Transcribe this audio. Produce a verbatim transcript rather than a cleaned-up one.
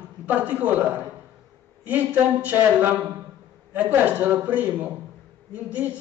In particolare, item cellam, e questo è il primo indizio.